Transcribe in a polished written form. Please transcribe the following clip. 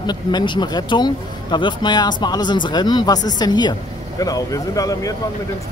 Mit Menschenrettung, da wirft man ja erstmal alles ins Rennen. Was ist denn hier? Genau, wir sind alarmiert worden mit dem